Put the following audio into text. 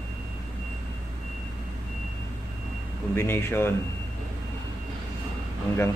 Combination hanggang.